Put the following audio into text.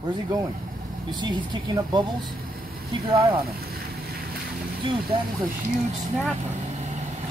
Where's he going? You see he's kicking up bubbles? Keep your eye on him. Dude, that is a huge snapper.